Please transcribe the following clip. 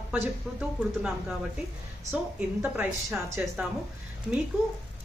అప్పచెప్పుతూ కుడుతున్నాం కాబట్టి సో ఇంత price charge చేస్తాము మీకు.